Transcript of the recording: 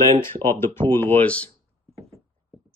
Length of the pool was